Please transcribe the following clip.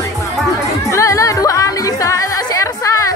Lah, duaan jeung si Ersan.